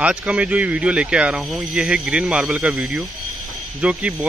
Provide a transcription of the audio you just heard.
आज का मैं जो ये वीडियो लेके आ रहा हूँ ये है ग्रीन मार्बल का वीडियो, जो कि बहुत।